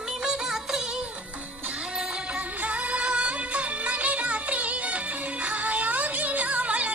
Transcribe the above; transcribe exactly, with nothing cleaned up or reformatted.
ರಾತ್ರಿ ಗಾಳಿಯು ತಂದ ತಣ್ಣನೆ ರಾತ್ರಿ ಹಾಯಾಗಿ.